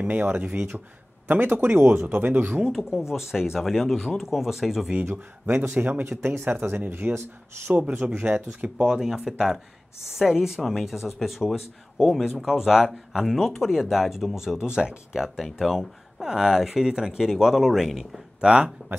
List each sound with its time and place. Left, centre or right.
0.1 s speech: right
3.1 s speech: centre
5.5 s speech: right
7.9 s speech: right
8.2 s speech: right; by 18.2 s centre
18.4 s speech: right